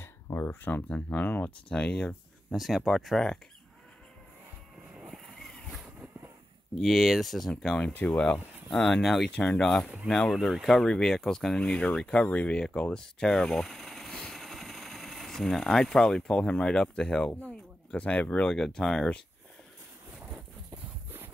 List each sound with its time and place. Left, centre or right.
0.0 s a sound: left
0.5 s speech: left
0.8 s speech: left
1.2 s speech: left
1.7 s speech: left
2.5 s speech: centre
5.1 s vehicle: centre
6.7 s speech: centre
7.9 s speech: left
8.6 s speech: centre
10.8 s speech: centre
12.9 s vehicle: centre
15.5 s speech: centre
18.5 s speech: centre